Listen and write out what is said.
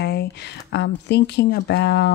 Thinking about.